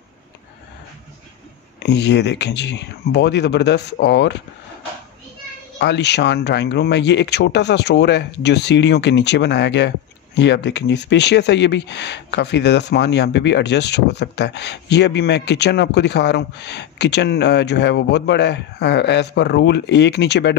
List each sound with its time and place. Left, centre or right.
1.8 s speech: left
5.8 s speech: left